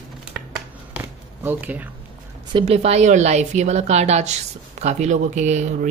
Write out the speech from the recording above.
Okay, simplify your life, ये वाला card आज काफ़ी लोगों के।